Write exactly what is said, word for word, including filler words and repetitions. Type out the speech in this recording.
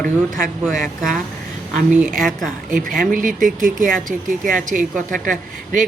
থাকবো একা, আমি একা। এই ফ্যামিলিতে কে কে আছে, কে কে আছে, এই কথাটা।